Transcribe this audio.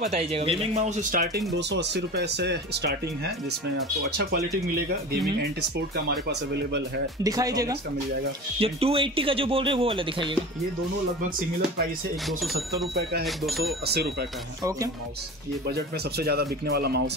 बताइएगा। Gaming mouse starting 280 रुपए से स्टार्टिंग है, जिसमें आपको अच्छा क्वालिटी मिलेगा। Gaming एंट स्पोर्ट का हमारे पास अवेलेबल है, दिखाइएगा। का मिल जाएगा। जो 280 का जो बोल रहे हैं वो वाला दिखाइएगा। ये दोनों लगभग सिमिलर प्राइस है, एक 270 रुपए का है, एक 280 रुपए का है। ओके। माउस ये बजट में सबसे ज्यादा बिकने वाला माउस।